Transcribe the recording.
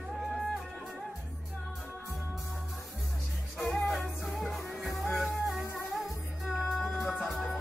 Ist eingeschlafen. Super. 100%.